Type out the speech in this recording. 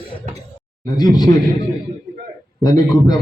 नजीब शेख यांनी कृपया.